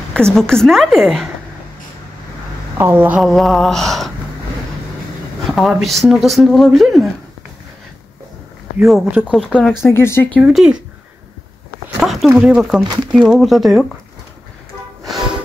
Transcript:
Kız bu kız nerede? Allah Allah. Abisinin odasında olabilir mi? Yok, burada koltukların arkasına girecek gibi değil. Ah dur buraya bakalım. Yok, burada da yok.